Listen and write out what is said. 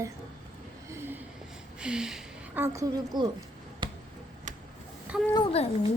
아, 그리고 탑노래.